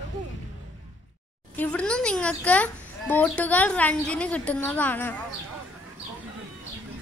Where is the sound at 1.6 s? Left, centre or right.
Centre.